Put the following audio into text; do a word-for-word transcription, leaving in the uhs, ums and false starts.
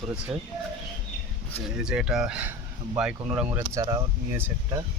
করেছে। এই যে এটা বাইকোনুর আঙুরের চারাও নিয়েছে একটা।